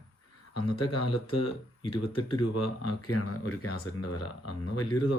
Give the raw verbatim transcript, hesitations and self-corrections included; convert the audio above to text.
അന്നത്തെ കാലത്ത് ഇരുപത്തെട്ട് രൂപ ഒക്കെയാണ് ഒരു കാസറ്റിന്റെ വില. അന്ന് വലിയൊരു തുക.